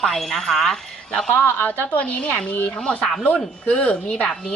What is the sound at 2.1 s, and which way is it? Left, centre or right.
A woman's voice, left.